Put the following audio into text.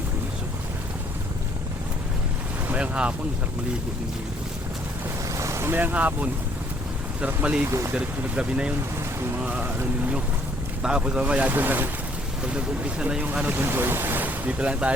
Piso. Mayang hapon, masarap maligo din dito. Mamayang hapon, sarap maligo, diretso na gabi na yun, yung mga ano ninyo. Tapos mamaya doon lang, pag nag-umpisa na yung ano doon boy, dito lang tayo.